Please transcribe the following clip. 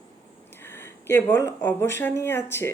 কেবল অবসানই আছে।